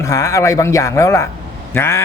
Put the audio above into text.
หาอะไรบางอย่างแล้วล่ะนะ